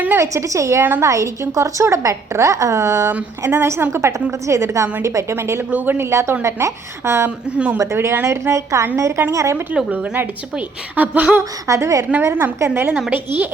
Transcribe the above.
വെച്ചിട്ട് ചെയ്യണതായിരിക്കും കുറച്ചുകൂടെ ബെറ്റർ. എന്താണെന്ന് വെച്ചാൽ നമുക്ക് പെട്ടെന്ന് പെട്ടെന്ന് ചെയ്തെടുക്കാൻ വേണ്ടി പറ്റും. എന്റെ കയ്യിൽ ഗ്ലൂ ഗൺ ഇല്ലാത്തതുകൊണ്ട് തന്നെ മുമ്പത്തെ വീഡിയോ കാണുന്നവർക്കാണെങ്കിൽ അറിയാൻ പറ്റില്ല, ഗ്ലൂ ഗൺ അടിച്ചു പോയി. അപ്പോൾ അത് വരുന്നവരെ നമുക്ക് എന്തായാലും നമ്മുടെ ഈ